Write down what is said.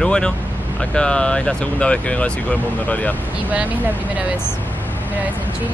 Pero bueno, acá es la segunda vez que vengo al Circo del Mundo en realidad. Y para mí es la primera vez. Primera vez en Chile.